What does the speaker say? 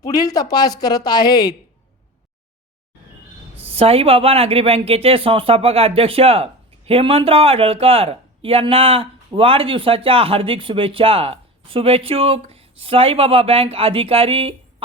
पुढील तपास करत आहेत. साईबाबा नागरी बँकेचे संस्थापक अध्यक्ष हेमंतराव आढळकर यांना वाढदिवसाच्या हार्दिक शुभेच्छा. शुभेच्छुक साईबाबा बँक अधिकारी.